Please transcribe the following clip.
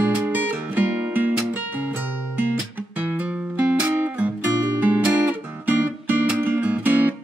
(no speech)